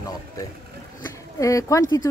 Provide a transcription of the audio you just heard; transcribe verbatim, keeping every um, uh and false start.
Notte. Eh, quanti